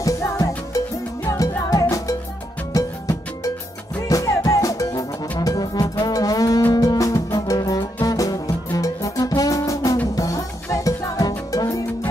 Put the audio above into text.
Saber, dime otra vez. Sígueme. Hazme saber, dime.